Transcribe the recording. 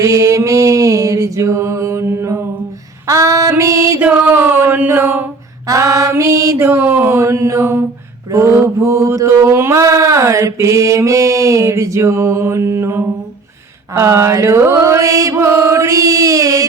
প্রেমের জন্য। আমি ধন্য, আমি ধন্য প্রভু তোমার প্রেমের জন্য। আলোয় ভরিয়ে।